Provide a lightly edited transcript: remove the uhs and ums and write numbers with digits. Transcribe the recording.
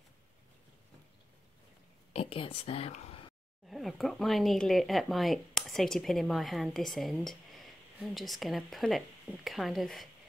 it gets there. I've got my needle at my safety pin in my hand this end. I'm just going to pull it and kind of